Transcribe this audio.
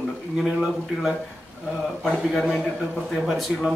ഇങ്ങനെയുള്ള കുട്ടികളെ പഠിപ്പിക്കാൻ വേണ്ടിയിട്ട് പ്രത്യേക പരിശീലനം.